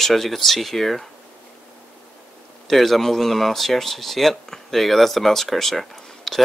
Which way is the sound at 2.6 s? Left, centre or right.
Centre.